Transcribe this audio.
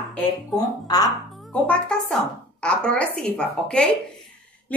É com a compactação, a progressiva, ok?